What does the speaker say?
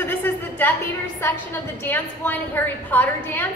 This is the Death Eaters section of the Dance One Harry Potter dance.